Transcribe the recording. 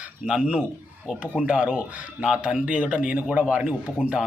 నన్ను ఒప్పుకుంటారో నా తండ్రి ఎదుట నేను కూడా వారిని ఒప్పుకుంటాను.